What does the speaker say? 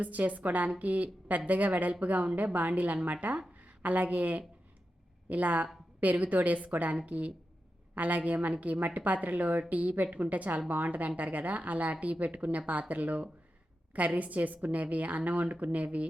చేసుకోవడానికి పెద్దగా వెడల్పుగా ఉండే బాండీలు అనమాట. అలాగే ఇలా పెరుగు తోడేసుకోవడానికి, అలాగే మనకి మట్టి పాత్రలో టీ పెట్టుకుంటే చాలా బాగుంటుంది అంటారు కదా, అలా టీ పెట్టుకునే పాత్రలు, కర్రీస్ చేసుకునేవి, అన్నం వండుకునేవి.